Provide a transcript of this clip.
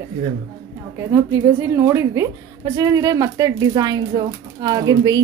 ಇದೆ madam. Okay, ನಾವು previous ಇಲ್ಲಿ ನೋಡಿದ್ವಿ, ಬಟ್ ಇದೆ ಮತ್ತೆ ಡಿಸೈನ್ಸು, ಅಗೇನ್.